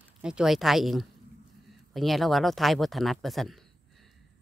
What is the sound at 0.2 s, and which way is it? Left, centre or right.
Speech, centre.